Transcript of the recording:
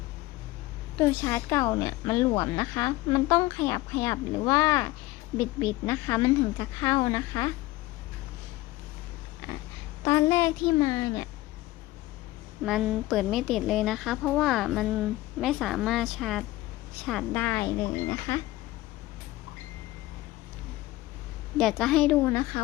ตัวชาร์จเก่าเนี่ยมันหลวมนะคะ มันต้องขยับขยับหรือว่าบิดบิดนะคะ มันถึงจะเข้านะคะ ตอนแรกที่มาเนี่ย มันเปิดไม่ติดเลยนะคะ เพราะว่ามันไม่สามารถชาร์จได้เลยนะคะ เดี๋ยวจะให้ดูนะคะ